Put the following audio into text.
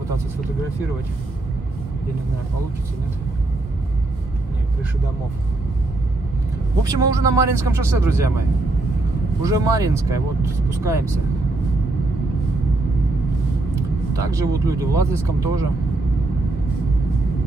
Пытаться сфотографировать. Я не знаю, получится, нет. Нет, крыши домов. В общем, мы уже на Марьинском шоссе, друзья мои. Уже Марьинское, вот спускаемся. Так живут люди, в Лазаревском тоже.